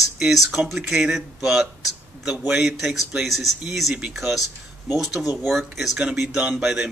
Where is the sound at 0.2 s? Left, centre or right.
Centre.